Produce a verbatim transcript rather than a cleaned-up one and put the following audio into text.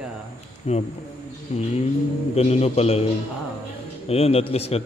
Opo. Hmm, ganun ho pala yun. Ah. Ayun, at least.